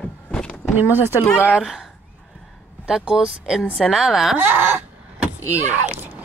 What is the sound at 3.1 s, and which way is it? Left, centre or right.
Speech, right.